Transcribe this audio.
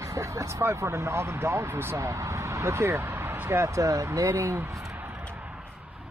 That's probably for all the dogs we saw. Look here. It's got netting.